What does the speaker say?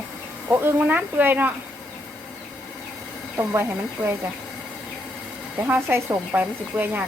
โอ้อึ่งมันน้ำเปื่อยเนาะ ต้มไว้ให้มันเปื่อยจ้ะ แต่ถ้าใส่ส่งไปมันสิเปื่อยยาก